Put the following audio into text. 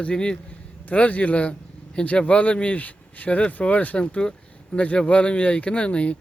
त्यांनी त्रास दिला. ह्यांच्या बाला मी शरद पवार सांगतो, कुणाच्या बाला मी ऐकणार नाही.